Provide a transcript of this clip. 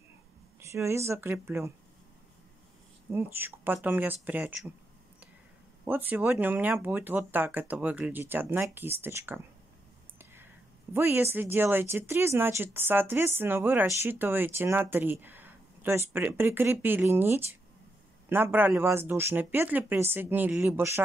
Все, и закреплю. Ниточку потом я спрячу. Вот сегодня у меня будет вот так это выглядеть. Одна кисточка. Вы, если делаете 3, значит, соответственно, вы рассчитываете на 3. То есть прикрепили нить, набрали воздушные петли, присоединили либо шарик.